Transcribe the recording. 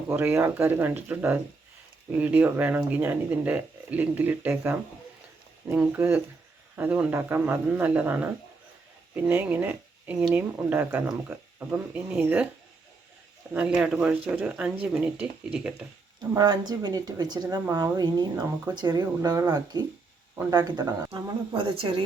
കുറേ ആൾക്കാർ കണ്ടിട്ടുണ്ട്. വീഡിയോ വേണമെങ്കിൽ ഞാൻ ഇതിന്റെ ലിങ്കിലിട്ടേക്കാം, നിങ്ങൾക്ക് അത് ഉണ്ടാക്കാം, അതും നല്ലതാണ്. പിന്നെ ഇങ്ങനെയും ഉണ്ടാക്കാം നമുക്ക്. അപ്പം ഇനി ഇത് നല്ലതായിട്ട് കുഴച്ചൊരു 5 മിനിറ്റ് ഇരിക്കട്ടെ. നമ്മൾ 5 മിനിറ്റ് വെച്ചിരുന്ന മാവ് ഇനി നമുക്ക് ചെറിയ ഉരുളകളാക്കി ഉണ്ടാക്കി തുടങ്ങാം. നമ്മളിപ്പോൾ അത് ചെറിയ